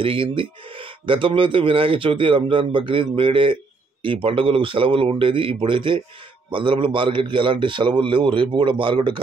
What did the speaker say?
పెరిగింది. గతంలో అయితే వినాయక చవితి, రంజాన్, బక్రీద్, మేడే ఈ పండుగలకు సెలవులు ఉండేది. ఇప్పుడైతే మదనపల్లి మార్కెట్కి ఎలాంటి సెలవులు లేవు. రేపు కూడా మార్కెట్.